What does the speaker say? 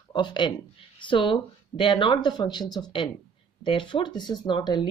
of n. So they are not the functions of n. Therefore, this is not a